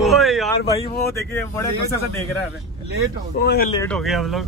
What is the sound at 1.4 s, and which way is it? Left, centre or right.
Speech, centre.